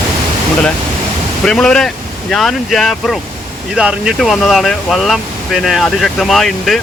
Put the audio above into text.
ഉണ്ടല്ലേ പ്രിയമുള്ളവരെ, ഞാനും ജാഫറും ഇതറിഞ്ഞിട്ട് വന്നതാണ്. വെള്ളം പിന്നെ അതിശക്തമായുണ്ട്.